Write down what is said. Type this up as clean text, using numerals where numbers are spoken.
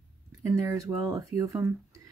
in there as well, a few of them.